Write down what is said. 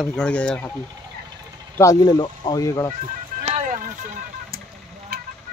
अभी गड़ गया यार हाथ में। टांगी ले लो और ये गड़ा से।